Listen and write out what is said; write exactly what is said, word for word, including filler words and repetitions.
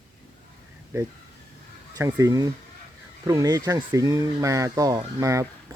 เดี๋ยว ช่างสิงห์ พรุ่งนี้ช่างสิงห์มาก็มา